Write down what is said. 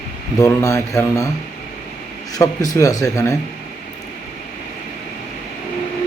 দোলনা, খেলনা সব কিছুই আছে এখানে।